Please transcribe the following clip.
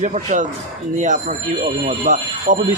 ব্যাপারটা নিয়ে আপনার কি অভিমত বা?